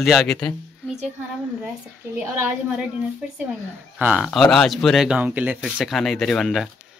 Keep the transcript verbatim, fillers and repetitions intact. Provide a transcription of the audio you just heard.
जल्दी आ गए थे। नीचे खाना बन रहा है सबके लिए और आज हमारा डिनर फिर से वहीं है। हाँ, और आज पूरे गांव के लिए फिर से खाना इधर ही बन रहा है।